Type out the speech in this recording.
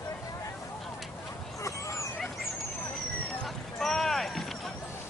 5.